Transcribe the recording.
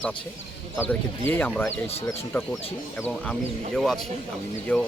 আছে, তাদেরকে দিয়েই আমরা এই সিলেকশনটা করছি এবং আমি নিজেও আছি, আমি নিজেও।